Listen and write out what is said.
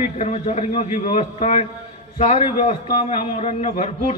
कर्मचारियों की व्यवस्थाएं, सारी व्यवस्था में हम औरन ने भरपूर।